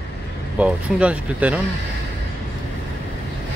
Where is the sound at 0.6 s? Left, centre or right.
Centre.